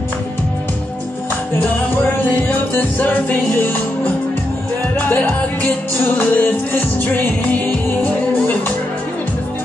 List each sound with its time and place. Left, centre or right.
2.3 s music: left